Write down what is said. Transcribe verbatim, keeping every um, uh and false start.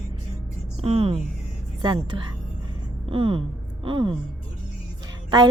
อืมสั่นตัว อืม อืม ไป